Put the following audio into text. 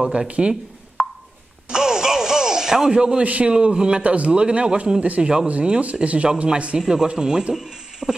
Colocar aqui. É um jogo no estilo Metal Slug, né? Eu gosto muito desses jogozinhos, esses jogos mais simples, eu gosto muito.